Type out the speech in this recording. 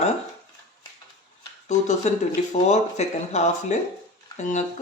2024 second ഹാഫിൽ നിങ്ങൾക്ക്.